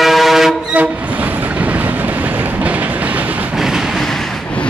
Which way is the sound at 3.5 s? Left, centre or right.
Centre.